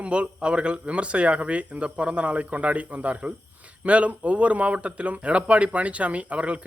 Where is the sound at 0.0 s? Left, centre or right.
Right.